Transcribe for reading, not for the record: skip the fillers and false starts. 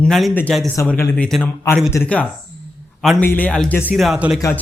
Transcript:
நலிந்த ஜயதிஸ்ஸ அவர்கள் இன்றைய தினம் அறிவித்திருக்கிறார். அண்மையிலே அல் ஜசீரா தொலைக்காட்சி